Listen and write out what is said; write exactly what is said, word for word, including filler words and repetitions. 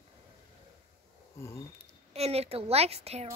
Mm-hmm. And if the legs tear